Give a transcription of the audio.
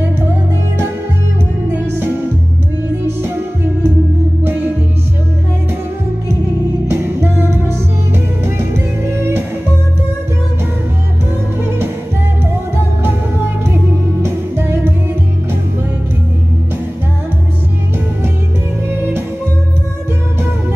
予你咱你阮的心，为你伤悲，为你伤害自己。若不是因为你，我早就放会放弃，来予人看袂起，来为你困袂去。若不是因为你，我早就放。